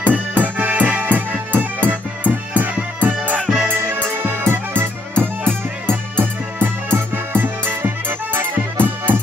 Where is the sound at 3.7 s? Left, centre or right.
Right.